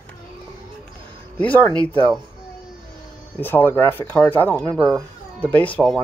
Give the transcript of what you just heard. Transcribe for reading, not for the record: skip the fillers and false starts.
These are neat, though. These holographic cards. I don't remember the baseball one.